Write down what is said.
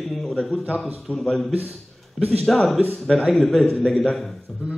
Oder gute Taten zu tun, weil du bist nicht da, du bist in deiner eigenen Welt, in deinen Gedanken.